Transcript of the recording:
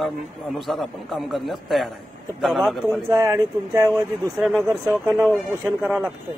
अनुसार आपण काम करण्यास तयार आहे. तर प्रभाग तुमचा आहे आणि तुमच्याऐवजी दुसऱ्या नगरसेवकांना उपोषण करावं लागतंय.